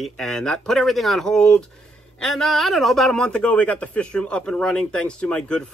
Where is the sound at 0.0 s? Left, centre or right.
Centre.